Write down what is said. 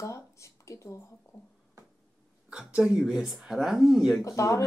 싶기도 하고. 갑자기 왜 사랑 얘기에 그러니까 나를